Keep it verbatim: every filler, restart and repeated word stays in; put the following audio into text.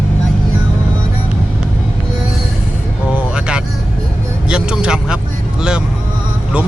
โอ้อากาศ เย็นชุ่มฉ่ำครับ เริ่ม หลุม